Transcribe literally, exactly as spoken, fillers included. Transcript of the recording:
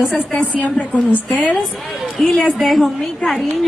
Dios esté siempre con ustedes y les dejo mi cariño.